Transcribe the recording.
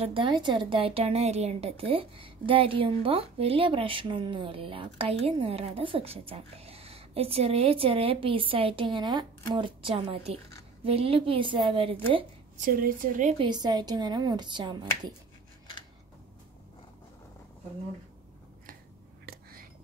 ചെറുതായിട്ടാണ് അരിയേണ്ടത്. ഇത് അരിയുമ്പോൾ വലിയ പ്രശ്നമൊന്നുമില്ല, കൈ നീറാതെ സൂക്ഷിച്ചാൽ മതി. ചെറിയ ചെറിയ പീസായിട്ട് ഇങ്ങനെ മുറിച്ചാൽ മതി. വലിയ പീസാവരുത്, ചെറിയ ചെറിയ പീസായിട്ട് ഇങ്ങനെ മുറിച്ചാൽ മതി.